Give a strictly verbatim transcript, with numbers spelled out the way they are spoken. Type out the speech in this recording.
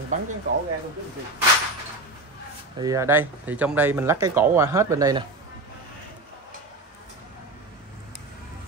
Bắn cái cổ ra luôn chứ chị. Thì đây, thì trong đây mình lắc cái cổ qua hết bên đây nè.